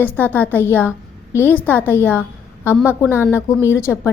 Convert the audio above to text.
చేస్తా తాతయ్య, ప్లీజ్ తాతయ్య, అమ్మకు నాన్నకు మీరు చెప్పండి.